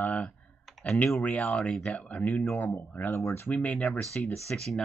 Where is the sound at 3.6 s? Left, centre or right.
Left.